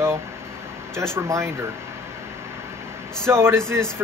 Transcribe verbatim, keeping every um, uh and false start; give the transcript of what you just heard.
Just reminder. So what is this for?